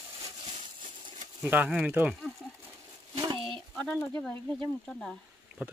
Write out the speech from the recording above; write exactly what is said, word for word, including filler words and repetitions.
Ta hay mình tôi. Mày ở đây lo cho bà bây giờ một chút nào.